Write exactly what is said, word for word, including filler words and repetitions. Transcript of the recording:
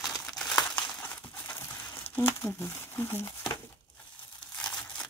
Mm-hmm. Mm-hmm.